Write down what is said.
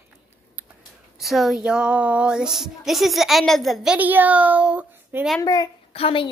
So y'all, this is the end of the video. Remember, comment.